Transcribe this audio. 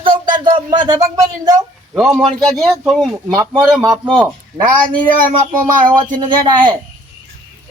જાઉં તાર તો માથે પગ મેલીને જાઉં. જો મોણકાજી, થોડું માપમાં રે, માપમાં. ના, નહીં રેવાય માપમાં, મારે હોવાથી નથી હેડા હે.